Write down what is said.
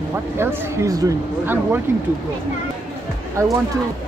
What else he is doing? I'm working too, bro. I want to.